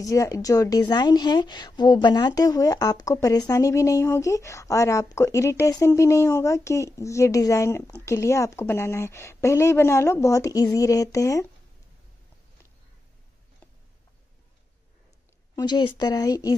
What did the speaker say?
जो डिज़ाइन है वो बनाते हुए आपको परेशानी भी नहीं होगी और आपको इरिटेशन भी नहीं होगा कि ये डिज़ाइन के लिए आपको बनाना है। पहले ही बना लो, बहुत इजी रहते हैं। मुझे इस तरह ही।